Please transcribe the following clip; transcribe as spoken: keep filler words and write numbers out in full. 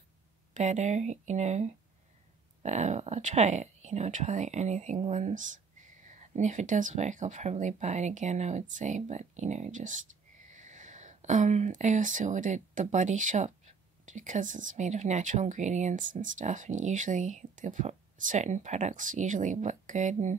better, you know, but I'll, I'll try it, you know, I'll try anything once. And if it does work, I'll probably buy it again, I would say, but, you know, just, um, I also ordered the Body Shop because it's made of natural ingredients and stuff, and usually the pro- certain products usually work good, and